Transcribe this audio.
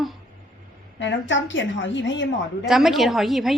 ไหนน้องจำเขียนหอหีบให้ยายหมอดูได้ไหม จำไม่เขียนหอหีบให้